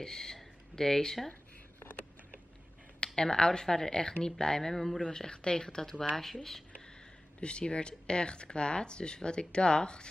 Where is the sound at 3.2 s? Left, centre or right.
Left.